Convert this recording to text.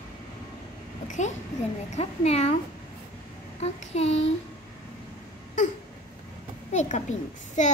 Okay, you can wake up now. Okay. Wake up, so.